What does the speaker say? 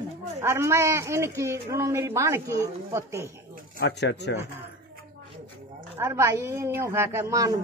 और मैं इनकी दोनों मेरी बाण की पोते है। अच्छा अच्छा। और भाई न्यू है के मान।